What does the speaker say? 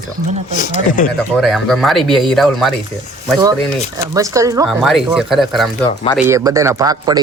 મને તો ખવડાય. આમ તો મારી બે ઈ રાહુલ મારી છે, મસ્કરીની. મસ્કરી નો. હા, મારી છે ખરેખર. આમ જો મારી એ બધાના ભાગ પડી.